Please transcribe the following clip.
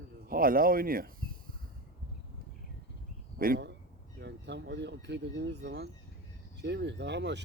Hala oynuyor. Benim Ama yani tam oraya okey dediğiniz zaman şey mi, daha mı?